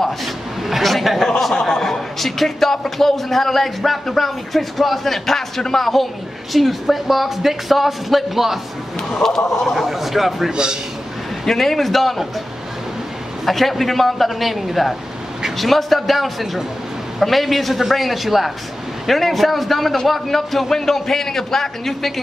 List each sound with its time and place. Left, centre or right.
0.2 s a sound: centre
0.8 s speech: centre
1.5 s speech: centre
6.5 s speech: centre
9.1 s speech: centre
9.8 s speech: centre
10.5 s a man's voice: right
11.4 s speech: centre
13.5 s speech: centre